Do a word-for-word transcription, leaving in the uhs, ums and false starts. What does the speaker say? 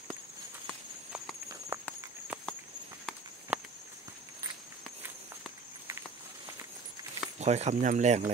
คอยคำยำแรง.